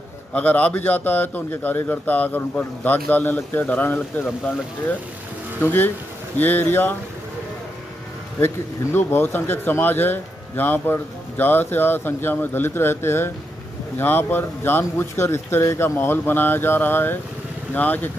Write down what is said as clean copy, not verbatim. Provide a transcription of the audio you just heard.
अगर आ भी जाता है तो उनके कार्यकर्ता आकर उन पर धाक डालने लगते हैं, डराने लगते हैं, धमकाने लगते हैं। क्योंकि ये एरिया एक हिंदू बहुसंख्यक समाज है, जहाँ पर ज़्यादा से ज़्यादा संख्या में दलित रहते हैं। यहाँ पर जानबूझकर इस तरह का माहौल बनाया जा रहा है। यहाँ के।